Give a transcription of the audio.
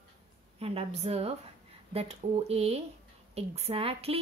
And observe that OA exactly